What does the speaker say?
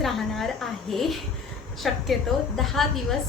राहणार आहे. शक्यतो 10 दिवस.